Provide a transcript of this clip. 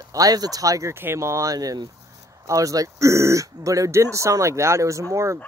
Eye of the Tiger came on, and I was like, but it didn't sound like that. It was more.